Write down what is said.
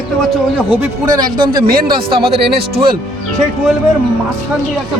দেখতে পাচ্ছ ওই যে হবিবপুরের একদম যে মেন রাস্তা আমাদের NH 12, সেই 12-এর মাঝখান দিয়ে একটা